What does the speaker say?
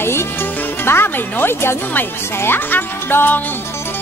Ba mày nổi giận mày sẽ ăn đòn.